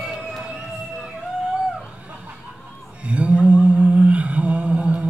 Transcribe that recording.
Your heart.